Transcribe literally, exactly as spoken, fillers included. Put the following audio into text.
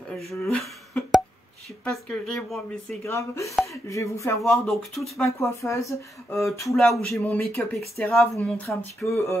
Je... Je sais pas ce que j'ai moi, mais c'est grave. Je vais vous faire voir donc toute ma coiffeuse, euh, tout là où j'ai mon make-up, et cetera. Vous montrer un petit peu euh,